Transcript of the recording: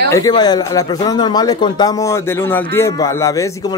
Es que vaya, las personas normales contamos del 1 al 10, va. La Bessy como